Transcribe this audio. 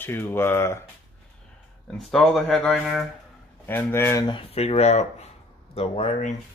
To install the headliner and then figure out the wiring.